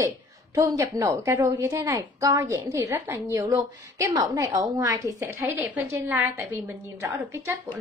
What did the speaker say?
Thun dập nổi caro như thế này, co giãn thì rất là nhiều luôn. Cái mẫu này ở ngoài thì sẽ thấy đẹp hơn trên live, tại vì mình nhìn rõ được cái chất của.